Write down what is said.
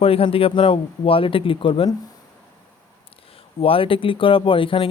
পর এখান থেকে আপনারা ওয়ালেটে ক্লিক করবেন। ওয়ালেটে ক্লিক করার পর এখানে।